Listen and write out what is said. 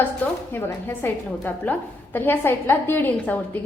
असतो. हे बघा, ह्या साईडला होतं आपलं, तर ह्या साईडला 1.5 इंचावरती.